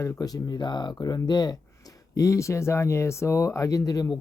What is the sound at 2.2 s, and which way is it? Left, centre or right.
Speech, left.